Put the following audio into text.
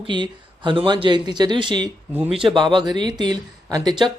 की हनुमान जयंतीच्या दिवशी भूमीचे बाबा घरी येतील आणि त्याच्या.